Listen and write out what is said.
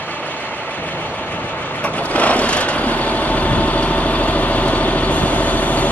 (no speech)